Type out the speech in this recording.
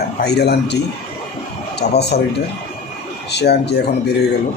Viral aunty চাপা sir, সে aunty এখন বেরিয়ে গেল।